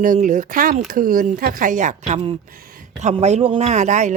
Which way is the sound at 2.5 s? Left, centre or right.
Right.